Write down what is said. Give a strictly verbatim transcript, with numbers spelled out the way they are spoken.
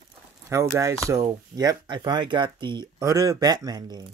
Hello guys, so yep, I finally got the other Batman game.